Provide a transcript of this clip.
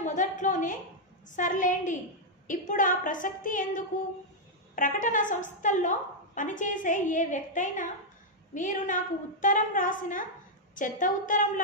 మొదట్లోనే సర్లేండి, ఇప్పుడా ప్రసక్తి ఎందుకు? ప్రకటనా సంస్థల్లో పనిచేసే ఏ వ్యక్తైనా మీరు నాకు ఉత్తరం రాసిన చెత్త ఉత్తరంలా.